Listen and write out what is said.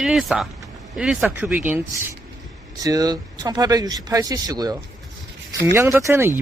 114 큐빅 인치, 즉 1868cc고요. 중량 자체는